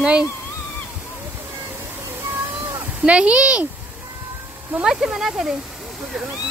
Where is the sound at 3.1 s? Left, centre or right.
Centre.